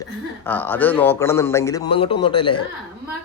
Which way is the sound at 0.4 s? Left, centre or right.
Centre.